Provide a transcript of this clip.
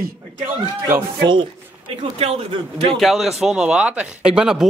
Kelder, kelder, Ja, vol. Ik wil kelder doen. Die kelder is vol met water. Ik ben naar boven.